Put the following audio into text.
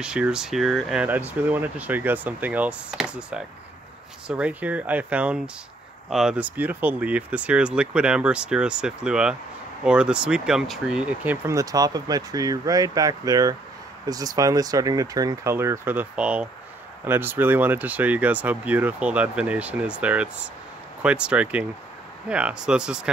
Shears here, and I just really wanted to show you guys something else. Just a sec. So right here I found this beautiful leaf. This here is Liquidambar styraciflua, or the sweet gum tree. It came from the top of my tree right back there. It's just finally starting to turn color for the fall, and I just really wanted to show you guys how beautiful that venation is there. It's quite striking. Yeah, so that's just kind